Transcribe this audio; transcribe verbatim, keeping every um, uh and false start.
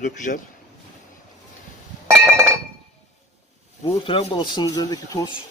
Dökeceğim. Bu fren balatasının üzerindeki toz.